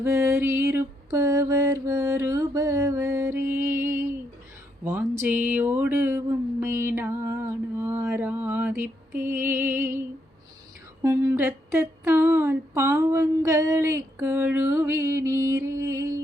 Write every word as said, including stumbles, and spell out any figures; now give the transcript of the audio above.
இருப்பவர் வருபவரே, வாஞ்சையோடு உம்மை நான் ஆராதிப்பேன். உம் இரத்தத்தால் பாவங்களை கழுவினீரே.